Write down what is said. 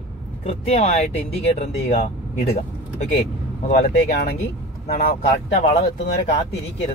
കൃത്യമായിട്ട് ഇൻഡിക്കേറ്റർ എന്ത് ചെയ്യുക, ഇടുക. ഓക്കെ, നമുക്ക് വലത്തേക്കാണെങ്കിൽ എന്താണ് കറക്റ്റ് ആ വളവ് എത്തുന്നവരെ കാത്തിരിക്കരുത്.